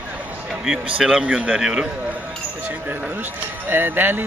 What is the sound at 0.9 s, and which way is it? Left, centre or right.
Speech, centre.